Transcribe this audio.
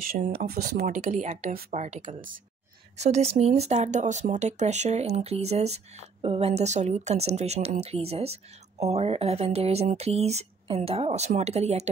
Of osmotically active particles. So this means that the osmotic pressure increases when the solute concentration increases, or when there is increase in the osmotically active